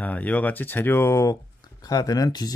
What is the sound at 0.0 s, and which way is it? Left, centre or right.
Speech, left.